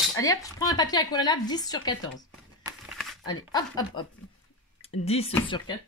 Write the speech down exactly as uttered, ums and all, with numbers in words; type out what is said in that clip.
Allez hop, je prends un papier aquarellable dix sur quatorze. Allez, hop, hop, hop. dix sur quatorze.